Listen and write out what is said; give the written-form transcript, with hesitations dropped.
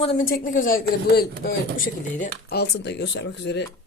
Modemin teknik özellikleri böyle, böyle bu şekildeydi. Altını da göstermek üzere.